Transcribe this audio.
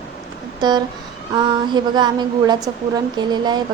तर हे बघा, आम्ही गुळाचं पुरण केलेलं आहे.